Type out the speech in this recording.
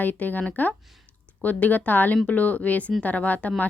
అయితే కనుక కొద్దిగా తాలింపులు వేసిన తర్వాత.